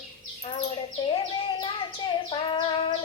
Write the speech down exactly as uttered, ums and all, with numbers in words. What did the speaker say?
आवडते बेलाचे पान.